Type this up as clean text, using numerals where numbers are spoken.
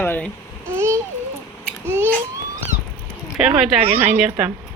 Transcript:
পারে। কে কয়টা আগে খাইন দেখতাম।